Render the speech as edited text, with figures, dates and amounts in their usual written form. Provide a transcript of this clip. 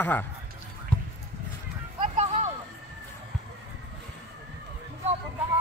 Hă?